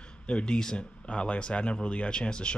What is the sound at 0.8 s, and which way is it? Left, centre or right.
Speech, left.